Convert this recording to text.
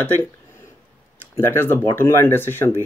I think that is the bottom line decision we